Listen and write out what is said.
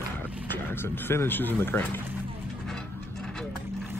Jackson finishes in the crank.